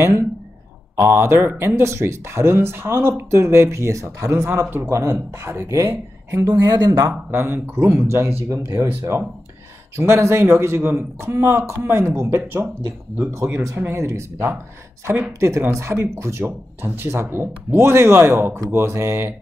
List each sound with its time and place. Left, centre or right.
0.9 s speech: right
6.7 s speech: right
9.9 s speech: right